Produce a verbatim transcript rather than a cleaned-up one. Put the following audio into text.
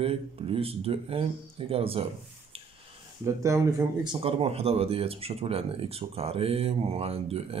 plus deux m égale zéro. Les termes اللي فيهم x نقربوهم حدا بعضياتهم، شنو تولي عندنا؟ X au carré moins deux.